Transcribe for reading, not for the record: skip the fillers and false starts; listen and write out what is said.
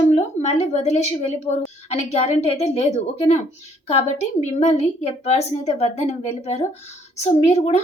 మళ్ళీ వదిలేసి వెళ్ళిపోరు అనే గ్యారంటీ అయితే లేదు. ఓకేనా? కాబట్టి మిమ్మల్ని ఏ పర్సన్ అయితే వద్దని వెళ్ళిపోయారో, సో మీరు కూడా.